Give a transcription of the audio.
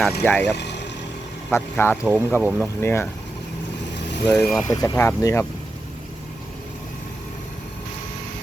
นาดใหญ่ครับ พัดขาโถมครับผมเนาะเนี่ย เลยมาเป็นสภาพนี้ครับ